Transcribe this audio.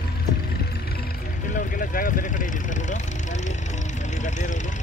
ಅವ್ರಿಗೆಲ್ಲ ಜಾಗ ಬೇರೆ ಕಡೆ ಇದೆ ಸರ್, ಅಲ್ಲಿ ಗದ್ದೆ ಇರೋದು.